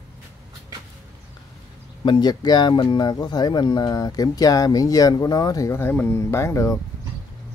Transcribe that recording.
Mình giật ra mình có thể mình kiểm tra miễn dên của nó thì có thể mình bán được.